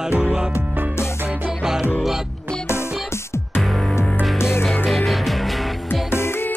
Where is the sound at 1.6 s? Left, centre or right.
Centre.